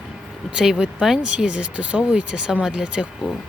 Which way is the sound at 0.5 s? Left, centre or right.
Centre.